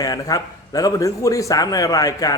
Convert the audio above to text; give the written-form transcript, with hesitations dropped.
นนะครับ แล้วก็มาถึงคู่ที่ 3 ในรายการ